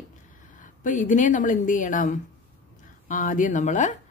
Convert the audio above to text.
അപ്പോൾ ഇതിനെ നമ്മൾ എന്ത് ചെയ്യണം? ആദ്യം നമ്മൾ